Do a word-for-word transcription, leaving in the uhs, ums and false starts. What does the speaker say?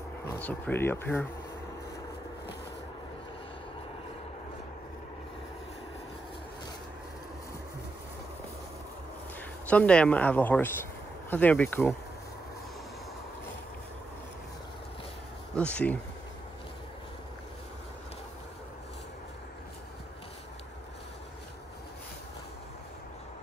Oh, it's so pretty up here. Someday I might have a horse. I think it'd be cool. We'll see.